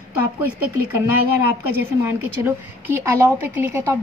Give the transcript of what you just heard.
तो आपको इस पर क्लिक करना है। अगर आपका जैसे मान के चलो कि अलाउ पे क्लिक है तो आप।